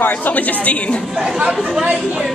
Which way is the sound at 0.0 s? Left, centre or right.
Left.